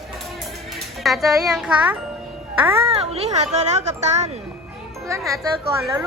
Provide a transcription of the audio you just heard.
หาเจอยังคะ อุลิหาเจอแล้วกัปตัน เพื่อนหาเจอก่อนแล้ว